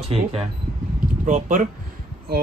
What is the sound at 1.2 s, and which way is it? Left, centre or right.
Speech, right.